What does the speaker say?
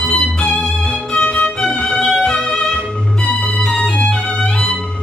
(no speech)